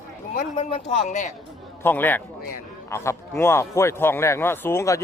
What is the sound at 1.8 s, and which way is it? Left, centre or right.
A man's voice, centre.